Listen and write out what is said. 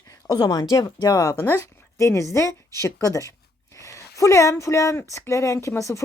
O zaman cevabınız Denizli şıkkıdır. Floem, floem sklerenkiması.